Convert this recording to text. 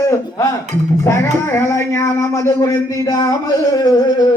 சகல கல ஞானம் அது குறைந்திடாமல்.